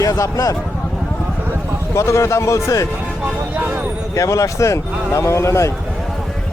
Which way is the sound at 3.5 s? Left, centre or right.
Centre.